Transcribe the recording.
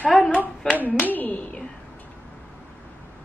Turn off for me.